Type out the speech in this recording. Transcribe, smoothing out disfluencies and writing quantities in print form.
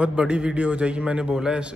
बहुत बड़ी वीडियो हो जाएगी, मैंने बोला है।